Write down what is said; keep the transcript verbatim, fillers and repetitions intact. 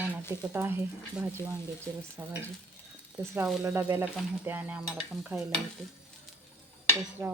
तिखट आहे भाजी, वांग्याची रस्सा भाजी. तर श्रावला डब्याला पण होते आणि आम्हाला पण खायला होते. तर श्राव.